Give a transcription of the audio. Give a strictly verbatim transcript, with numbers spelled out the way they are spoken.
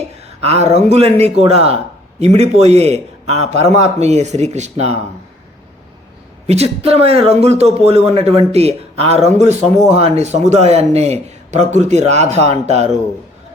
ఆ రంగులన్నీ కూడా ఇమిడిపోయే ఆ పరమాత్మయే శ్రీకృష్ణ. విచిత్రమైన రంగులతో పోలి ఉన్నటువంటి ఆ రంగుల సమూహాన్ని, సముదాయాన్నే ప్రకృతి రాధ అంటారు.